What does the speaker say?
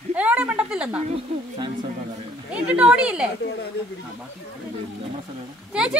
എന്നോട് മിണ്ടത്തില്ലെന്നാ? നീ ഇട്ടിട്ട് ഓടിയില്ലേ ചേച്ചി?